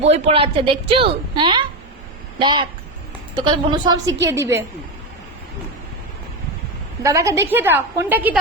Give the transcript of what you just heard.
বই পড়াচ্ছে দেখছো? হ্যাঁ দেখ, তোকে বনু সব শিখিয়ে দিবে। দাদাকে দেখিয়ে দাও কোনটা কি।